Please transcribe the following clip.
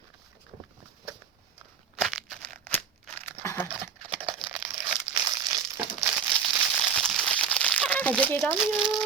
Ay, çok heyecanlıyım.